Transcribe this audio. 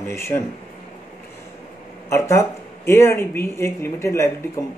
अर्थात ए आणि बी एक लिमिटेड लायबिलिटी.